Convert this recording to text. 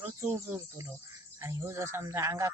चुरचुरतलो. आणि ह्यो जर समजा अंगाक.